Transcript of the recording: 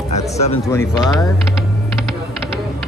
At 7:25.